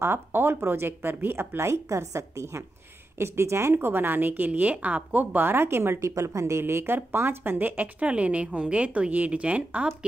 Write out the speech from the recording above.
आप all project पर भी अप्लाई कर सकती हैं। इस डिजाइन को बनाने के लिए आपको 12 के मल्टीपल फंदे लेकर 5 फंदे एक्स्ट्रा लेने होंगे, तो ये डिजाइन आपके।